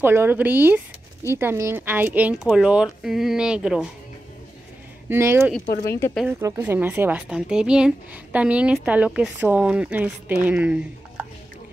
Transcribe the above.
Color gris y también hay en color negro. Negro, y por 20 pesos creo que se me hace bastante bien. También está lo que son.